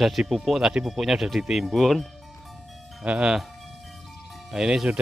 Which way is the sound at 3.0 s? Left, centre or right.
Right.